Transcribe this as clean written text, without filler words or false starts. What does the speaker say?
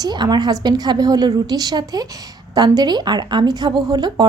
আমার হাজব্যান্ড খাবে হলো রুটির সাথে তান্দুরি, আর আমি খাবো হলো।